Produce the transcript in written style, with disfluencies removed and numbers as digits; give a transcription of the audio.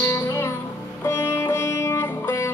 (no speech)